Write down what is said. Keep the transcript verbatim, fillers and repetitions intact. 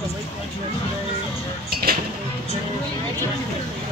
Late lunch yesterday.